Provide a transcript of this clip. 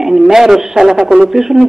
ενημέρωσης, αλλά θα ακολουθήσουν.